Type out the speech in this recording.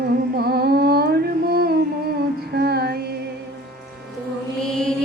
মর্ম মোছায়ে। তুমি।